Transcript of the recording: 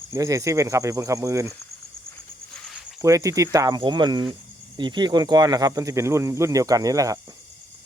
เดี๋ยวเสียเซเว่นครับไปเบิ่งครับมืออื่น ผู้ใดที่ติดตามผมมัน EP ก่อนๆนะครับ มันจะเป็นรุ่นเดียวกันนี้แหละครับ